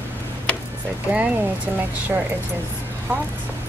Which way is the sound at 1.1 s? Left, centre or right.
Right.